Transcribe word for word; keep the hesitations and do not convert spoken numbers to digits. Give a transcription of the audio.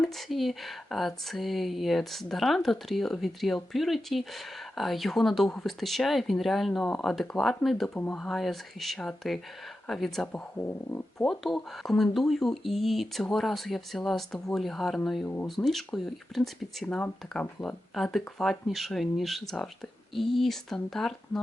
Акції. Це є дезодорант від Real Purity. Його надовго вистачає, він реально адекватний, допомагає захищати від запаху поту. Рекомендую, і цього разу я взяла з доволі гарною знижкою, і, в принципі, ціна така була адекватнішою, ніж завжди. І стандартно.